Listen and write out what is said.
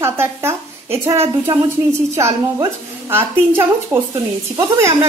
7-8টা। এছাড়া 2 চামচ নিয়েছি চালমগজ আর 3 চামচ পোস্ত নিয়েছি। প্রথমে আমরা